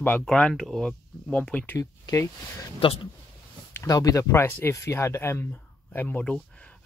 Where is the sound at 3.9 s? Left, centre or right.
Left.